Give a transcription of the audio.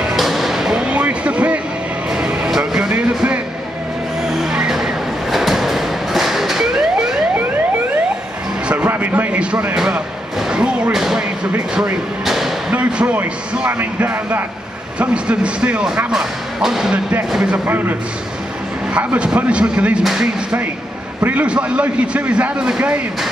Oh, it's the pit. Don't go near the pit. So Rabid Mate is trying to claw his way into victory. No Toy slamming down that tungsten steel hammer onto the deck of his opponents. How much punishment can these machines take? But it looks like Loki 2 is out of the game.